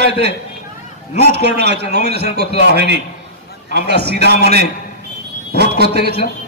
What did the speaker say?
লুট করে নেওয়া হয়েছিল, নমিনেশন করতে দেওয়া হয়নি। আমরা সিধা মনে ভোট করতে গেছিলাম।